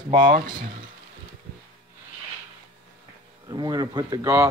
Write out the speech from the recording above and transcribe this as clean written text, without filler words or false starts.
Box. And we're going to put the